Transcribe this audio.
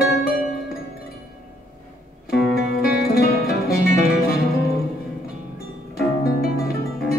(no speech)